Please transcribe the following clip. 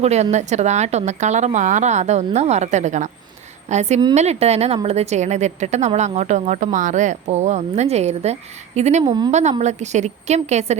കൂടി ഒന്ന് ചെറുതായിട്ടൊന്ന് കളർ മാറാതെ ഒന്ന് വറുത്തെടുക്കണം. സിമ്മിലിട്ട് തന്നെ നമ്മളിത് ചെയ്യണം. ഇതിട്ടിട്ട് നമ്മൾ അങ്ങോട്ടും ഇങ്ങോട്ടും മാറുക പോവുക ഒന്നും ചെയ്യരുത്. ഇതിന് മുമ്പ് നമ്മൾ ശരിക്കും കേസരി.